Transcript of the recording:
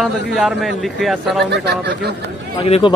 तो क्यों यार मैं लिख रहा सारा मिटाना तो क्यों। बाकी देखो।